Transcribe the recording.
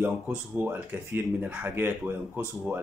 ينقصه الكثير من الحاجات وينقصه.